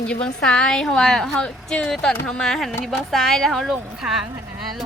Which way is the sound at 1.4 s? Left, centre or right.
Centre.